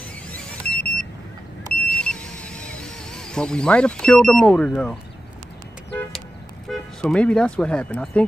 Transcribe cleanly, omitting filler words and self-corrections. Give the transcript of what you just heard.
But we might have killed the motor though. So maybe that's what happened. I think